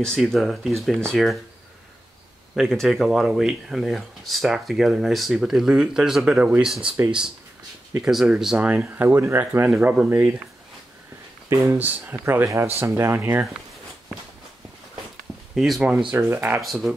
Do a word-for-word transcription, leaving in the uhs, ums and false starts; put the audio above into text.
You see the these bins here. They can take a lot of weight and they stack together nicely, but they lose, there's a bit of wasted space because of their design. I wouldn't recommend the Rubbermaid bins. I probably have some down here. These ones are the absolute